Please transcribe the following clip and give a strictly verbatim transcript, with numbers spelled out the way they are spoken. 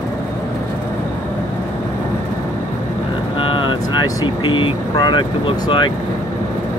Uh, it's an I C P product, it looks like.